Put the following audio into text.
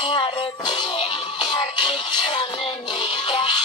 하루 하기 전에.